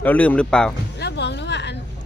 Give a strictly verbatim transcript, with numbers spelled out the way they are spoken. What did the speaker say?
เราลืมหรือเปล่า แล้วบอกหนูว่าอัน